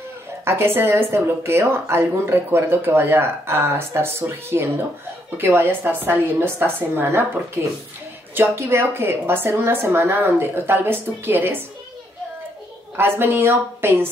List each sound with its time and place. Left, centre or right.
0.5 s speech: right
8.4 s speech: right
12.9 s speech: right